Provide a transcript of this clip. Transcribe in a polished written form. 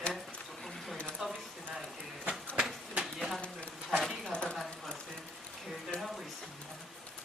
조금 저희가 서비스나 이게 context를 이해하는 걸 좀 달리 가져가는 것을 계획을 하고 있습니다.